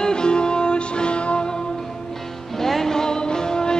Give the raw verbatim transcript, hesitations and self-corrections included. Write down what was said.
Kuşa. Ben.